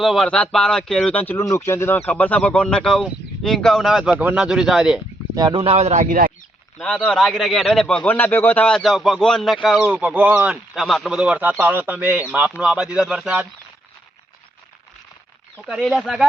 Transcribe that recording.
વરસાદ પાડો, ખેડૂતોને કેટલું નુકસાન થયું તમને ખબર છે? ભગવાન ના કહું એમ કહું, ના હોય તો ભગવાન ના જોડી જવા દે. એડું ના હોય તો રાગી રાગી, ના તો રાગી રાગી હેડવા દે. ભગવાન ના ભેગો થવા જાવ. ભગવાન ના કહું, ભગવાન તમે આટલો બધો વરસાદ પાડો, તમે માપનો આબા દીધો તો વરસાદ. શું કરી લે સગા?